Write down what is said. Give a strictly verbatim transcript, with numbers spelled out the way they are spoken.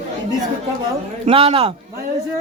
না না।